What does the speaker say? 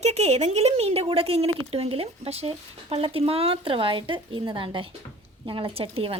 ഇടയ്ക്കൊക്കെ ഏതെങ്കിലും മീനിന്റെ കൂടെയൊക്കെ ഇങ്ങനെ കിട്ടുമെങ്കിലും പക്ഷേ പള്ളത്തി മാത്രമായിട്ട് ഇന്ന് താണ്ടേ ഞങ്ങളെ ചട്ടി വന്ന്.